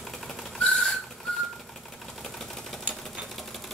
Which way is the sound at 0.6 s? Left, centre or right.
Centre.